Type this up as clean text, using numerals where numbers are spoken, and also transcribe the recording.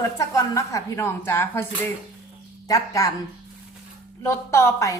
ดซะก่อนเนาะค่ะพี่น้องจ๋าค่อยสิได้ จัดการ รถต่อไป